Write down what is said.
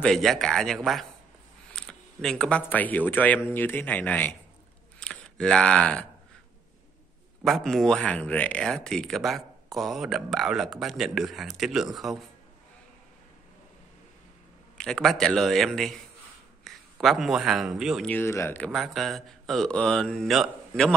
Về giá cả nha các bác. Nên các bác phải hiểu cho em như thế này này, là bác mua hàng rẻ thì các bác có đảm bảo là các bác nhận được hàng chất lượng không? Đấy, các bác trả lời em đi. Các bác mua hàng ví dụ như là các bác nếu mà.